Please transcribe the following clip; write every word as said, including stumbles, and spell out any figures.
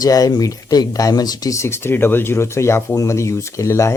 जे आहे MediaTek Dimensity six three double झिरोचं या फोनमध्ये यूज केलेलं आहे.